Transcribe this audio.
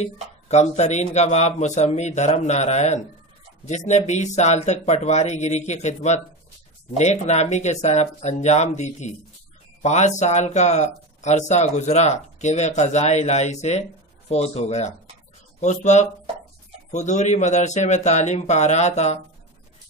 कमतरीन का बाप मुसम्मी धर्म नारायण, जिसने 20 साल तक पटवारी गिरी की खिदमत नेक नामी के साथ अंजाम दी थी। 5 साल का अरसा गुजरा कि वह क़ज़ाए इलाही से फौत हो गया। उस वक्त फुदूरी मदरसे में तालीम पा रहा था।